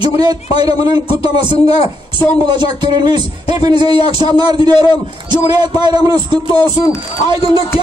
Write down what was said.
Cumhuriyet Bayramı'nın kutlamasında son bulacak törenimiz. Hepinize iyi akşamlar diliyorum. Cumhuriyet Bayramınız kutlu olsun. Aydınlık.